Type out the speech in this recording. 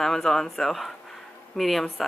Amazon, so medium size.